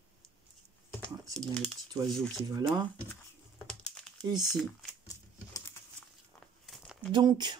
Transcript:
C'est bien le petit oiseau qui va là. Et ici. Donc,